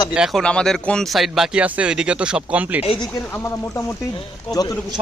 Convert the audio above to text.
এখন আমাদের কোন সাইড বাকি আছে? ওইদিকে তো সব কমপ্লিট। এইদিকে আমরা মোটামুটি যতটুকু।